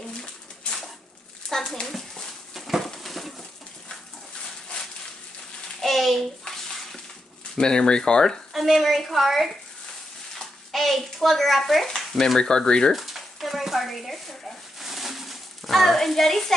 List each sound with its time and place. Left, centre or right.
0.2 s pigeon: centre
1.8 s dog: centre
2.8 s a sound: centre
5.8 s bathtub: centre
7.5 s speech: centre
8.5 s a woman's voice: centre
10.7 s a child's voice: centre
12.4 s speech: centre
12.9 s a sound: centre